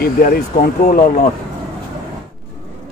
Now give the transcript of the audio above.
If there is control or not.